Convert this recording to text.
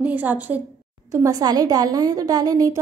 हिसाब से तो मसाले डालना है तो डालें, नहीं तो।